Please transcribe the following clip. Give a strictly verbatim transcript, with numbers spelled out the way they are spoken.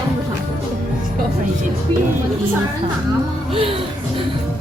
이게 일, 이, 삼.